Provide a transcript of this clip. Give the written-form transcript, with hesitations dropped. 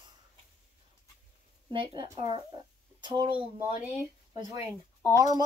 Make our total money between our money.